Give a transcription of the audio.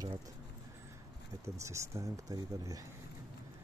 Je ten systém, který tady.